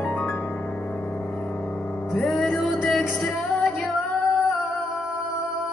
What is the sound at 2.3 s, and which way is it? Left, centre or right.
Music, centre.